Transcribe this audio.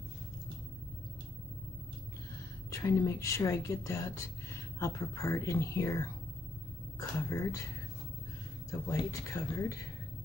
Trying to make sure I get that upper part in here covered, the white covered.